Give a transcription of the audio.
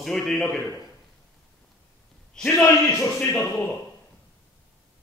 し置いていなければ死罪に処していたところだ。